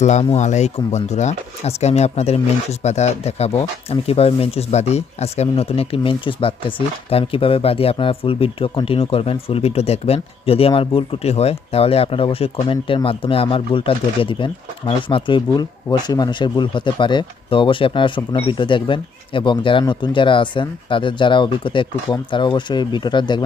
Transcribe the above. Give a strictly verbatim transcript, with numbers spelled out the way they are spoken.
আসসালামু আলাইকুম বন্ধুরা, আজকে আমি আপনাদের মেন চুজ বাঁধা দেখাবো। আমি কিভাবে মেন চুজ বাঁধি। আজকে আমি নতুন একটি মেন চুজ বাঁধতেছি, তো আমি কিভাবে বাঁধি আপনারা full video continue করবেন, ফুল ভিডিও দেখবেন। যদি আমার ভুল ত্রুটি হয় তাহলে আপনারা অবশ্যই কমেন্টের মাধ্যমে আমার ভুলটা ধরিয়ে দিবেন। মানুষ মাত্রই ভুল, অবশ্যই মানুষের ভুল হতে পারে। তো অবশ্যই আপনারা সম্পূর্ণ ভিডিও দেখবেন এবং যারা নতুন যারা আছেন, তাদের যারা অভিজ্ঞতা একটু কম, তারা অবশ্যই ভিডিওটা দেখবেন।